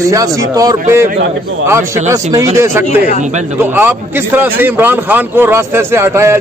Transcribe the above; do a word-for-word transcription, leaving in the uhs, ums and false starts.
सियासी तौर पे आप शिकस्त नहीं दे सकते, तो आप किस तरह से इमरान खान को रास्ते से हटाया।